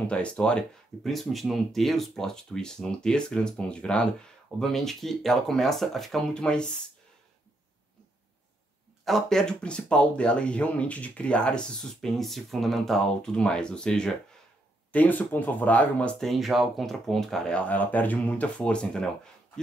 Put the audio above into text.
Contar a história, e principalmente não ter os plot twists, não ter esses grandes pontos de virada, obviamente que ela começa a ficar muito mais, ela perde o principal dela e realmente de criar esse suspense fundamental e tudo mais. Ou seja, tem o seu ponto favorável, mas tem já o contraponto, cara. Ela perde muita força, entendeu?